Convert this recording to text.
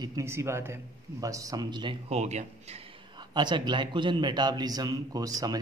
इतनी सी बात है, बस समझ लें, हो गया। अच्छा, ग्लाइकोजन मेटाबॉलिज्म को समझ।